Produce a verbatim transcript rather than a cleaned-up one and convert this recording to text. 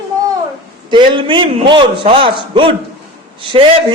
More. Tell me more. সাবাস, good. সে।